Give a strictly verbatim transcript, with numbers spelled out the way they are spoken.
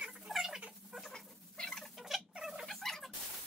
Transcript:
(no speech)